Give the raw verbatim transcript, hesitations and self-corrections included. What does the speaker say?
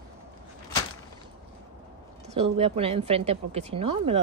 Entonces los voy a poner enfrente porque si no me lo